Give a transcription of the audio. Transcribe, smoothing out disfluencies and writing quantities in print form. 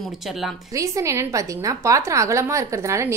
முடிச்சிடலாம். ரீசன் என்னன்னு பார்த்தீங்கன்னா பாத்திரம் அகலமாக இருக்கிறதுனால.